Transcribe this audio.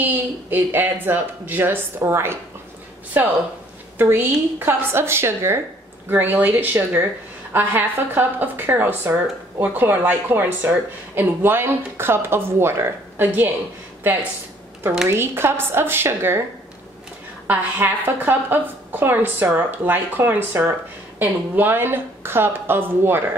It adds up just right. So 3 cups of sugar, granulated sugar, a half a cup of Karo syrup or light corn syrup, and 1 cup of water. Again, that's 3 cups of sugar, a half a cup of corn syrup, light corn syrup, and 1 cup of water.